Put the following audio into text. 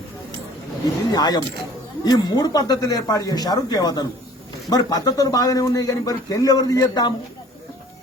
ఇది న్యాయం. ఈ మూడు పద్ధతులు ఏర్పాటు చేశారు దేవతలు. మరి పద్ధతులు బాగానే ఉన్నాయి కానీ మరి పెళ్లి ఎవరిది చేద్దాము?